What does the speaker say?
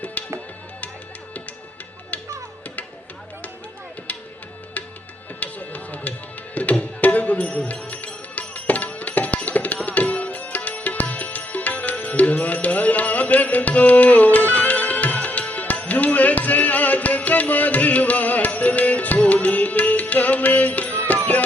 બિલકુલ બિલકુલ. એવા દયા બેન તો જુએ છે આજે તમારી વાટ રે, છોડીને તમે.